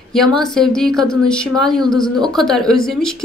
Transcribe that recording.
Yaman sevdiği kadının şimal yıldızını o kadar özlemiş ki.